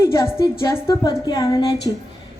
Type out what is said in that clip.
जास्तीत जास्त पदके आणण्याची.